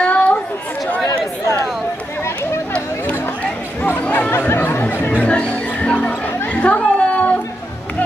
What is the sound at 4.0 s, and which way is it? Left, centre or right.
Speech, left.